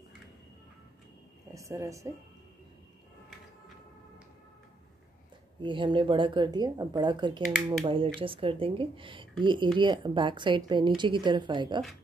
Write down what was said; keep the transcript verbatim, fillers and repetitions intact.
इस तरह से ये हमने बड़ा कर दिया। अब बड़ा करके हम मोबाइल एडजस्ट कर देंगे। ये area back side पे नीचे की तरफ आएगा।